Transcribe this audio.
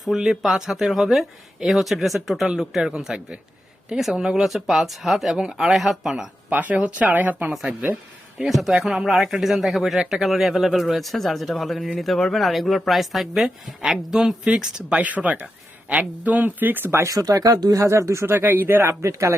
Fully 5 হাতের হবে। এই হচ্ছে ড্রেসের টোটাল লুকটা এরকম থাকবে, ঠিক আছে। ওড়নাগুলো হচ্ছে 5 হাত এবং 2.5 হাত পানা, পাশে হচ্ছে 2.5 হাত পানা থাকবে, ঠিক আছে। তো এখন আমরা আরেকটা ডিজাইন দেখাবো, এটা একটা কালারই অ্যাভেলেবেল রয়েছে, যার যেটা ভালো লাগে নিয়ে নিতে পারবেন। আর এগুলোর প্রাইস থাকবে একদম ফিক্সড 2200 টাকা, একদম ফিক্সড 2200 টাকা, 2200 টাকা ঈদের আপডেট কালেকশন।